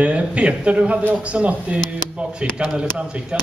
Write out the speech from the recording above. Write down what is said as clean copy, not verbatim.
Peter, du hade också något i bakfickan eller framfickan.